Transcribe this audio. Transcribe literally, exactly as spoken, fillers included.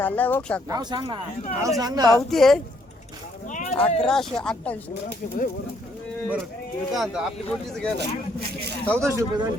चाललाय, बघू शकता. नाव सांग ना. पावती आहे अकराशे अठ्ठावीस. बरं, मी काय म्हणतो, आपली गोष्टीच घ्या ना. चौदाशे रुपये झाले.